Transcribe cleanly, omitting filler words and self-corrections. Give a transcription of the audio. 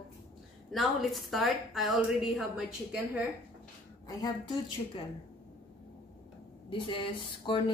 Now let's start. I already have my chicken here. I have two chicken. This is corny.